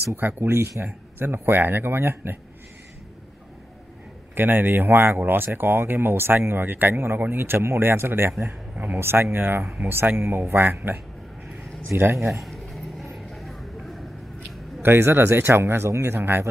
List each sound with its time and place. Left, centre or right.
0.4 s speech: right
4.4 s speech: right
8.7 s speech: right
9.0 s speech: right
12.0 s speech: right
12.4 s a sound: centre
14.8 s speech: right